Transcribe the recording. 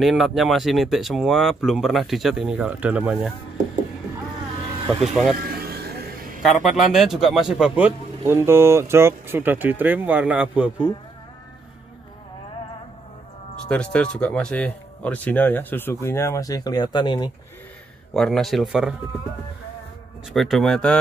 Ini natnya masih nitik semua, belum pernah dicat ini kalau dalamannya. Bagus banget. Karpet lantainya juga masih babut. Untuk jok sudah ditrim warna abu-abu. Setir-setir juga masih original ya. Suzuki-nya masih kelihatan ini warna silver. Speedometer.